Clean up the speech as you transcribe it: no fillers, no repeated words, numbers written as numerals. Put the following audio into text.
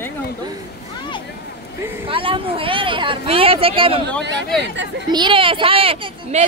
Para las mujeres, Armando. Fíjese que mire, ¿sabe? Me